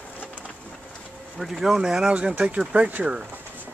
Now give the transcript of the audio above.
Where'd you go, Nana? I was going to take your picture.